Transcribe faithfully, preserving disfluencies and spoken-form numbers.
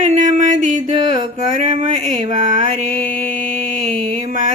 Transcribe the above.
જન્મ દીધો કરમ એવા રે.